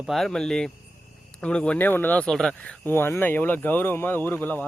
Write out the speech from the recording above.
பாரு மல்லி, உனக்கு ஒன்றே ஒன்று தான் சொல்கிறேன். உன் அண்ணன் எவ்வளோ கௌரவமாக ஊருக்குள்ளே.